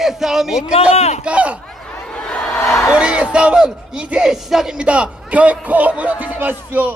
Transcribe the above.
싸움이 끝났습니까? 우리의 싸움은 이제 시작입니다. 결코 무너지지 마십시오.